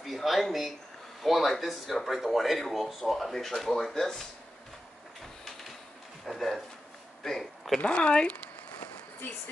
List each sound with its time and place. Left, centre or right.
0.0 s speech: centre
5.4 s printer: centre
6.2 s speech: centre
7.8 s speech: left